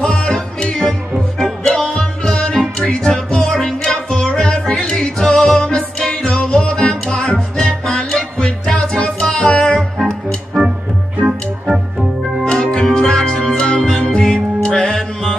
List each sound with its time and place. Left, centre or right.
0.0 s music: centre
10.6 s music: centre
11.6 s organ: centre
12.7 s music: centre